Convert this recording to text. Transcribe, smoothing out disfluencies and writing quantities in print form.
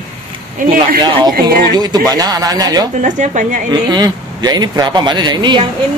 Ini tunasnya, oh, kemeruyuk itu banyak anaknya ya. Tunasnya banyak ini. Ya ini berapa banyak ya ini? Yang ini.